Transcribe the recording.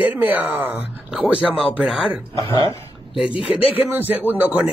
A, ¿cómo se llama? A operar. Ajá. Les dije, déjenme un segundo con